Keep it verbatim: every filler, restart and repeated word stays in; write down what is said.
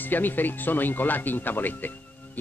Fiammiferi sono incollati in tavolette.